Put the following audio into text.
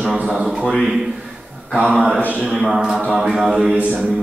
Zrazu chorý. Kalmár ešte nemá na to, aby hral 90 minút.